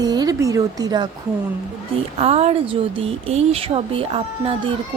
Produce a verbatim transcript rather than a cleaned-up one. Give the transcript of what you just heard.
বিরতি রাখুন। আর যদি এই সবে আপনাদের।